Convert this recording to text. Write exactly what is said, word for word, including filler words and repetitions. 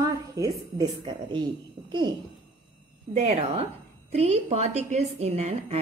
His discovery. Okay. There are three particles in an